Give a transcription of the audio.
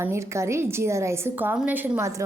Paneer curry, jeera rice combination మాత్రం.